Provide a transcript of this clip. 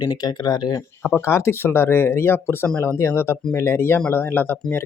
அப்படின்னு கேட்குறாரு. அப்போ கார்த்திக் சொல்கிறாரு, ரியா புருஷன் மேலே வந்து எந்த தப்புமே இல்லை, ரியா மேலே தான் எல்லா தப்புமே.